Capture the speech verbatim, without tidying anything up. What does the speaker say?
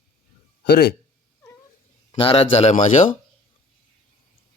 अरे, नाराज झालाय माझ्या.